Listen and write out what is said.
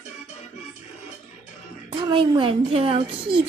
ทำไมเหมือนเธอเอาขี้